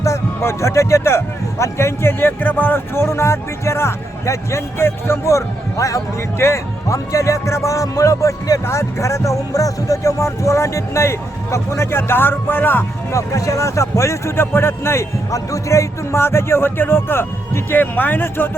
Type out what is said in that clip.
झटत येतं आणि त्यांचे लेकरं बाळ सोडून आज बिचारा त्या जनतेसमोर ते आमच्या लेकरा बाळामुळं बसलेत. आज घराचा उंबरा सुद्धा तो माणूस ओलांडीत नाही का कुणाच्या 10 रुपयाला का कशाला असा बळी सुद्धा पडत नाही. आणि दुसऱ्या इथून मागं जे होते लोक तिथे मायनस होत.